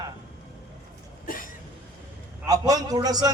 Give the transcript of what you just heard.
आपण थोडस.